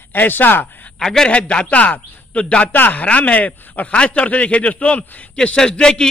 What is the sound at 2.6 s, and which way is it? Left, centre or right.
A man's voice, left.